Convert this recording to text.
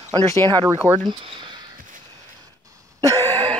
Understand how to record?